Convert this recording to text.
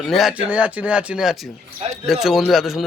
নিয়ে যাচ্ছি, নিয়ে যাচ্ছি, নিয়ে যাচ্ছি, নিয়ে যাচ্ছি। দেখছো বন্ধু, এত সুন্দর।